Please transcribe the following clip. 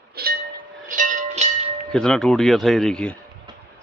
कितना टूट गया था ये देखिए।